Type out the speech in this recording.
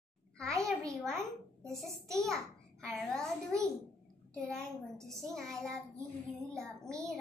Hi everyone, this is Tia. How are you all doing? Today I'm going to sing I Love You, You Love Me.